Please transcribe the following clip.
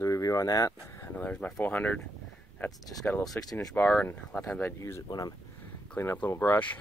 The review on that. I know there's my 400. That's just got a little 16-inch bar, and a lot of times I'd use it when I'm cleaning up a little brush.